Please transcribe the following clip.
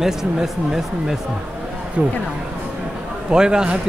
Messen, messen, messen, messen. So. Genau. Beurer hat